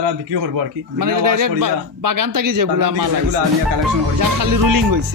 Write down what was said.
বিক্রি করবো আর কি। মানে ডাইরেক্ট বাগান থাকি যেগুলা মাল যেগুলা আনিয়া কালেকশন করি। যা খালি রুলিং হইছে।